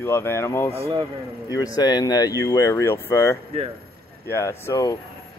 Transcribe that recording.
You love animals? I love animals. You were saying that you wear real fur? Yeah. Yeah, so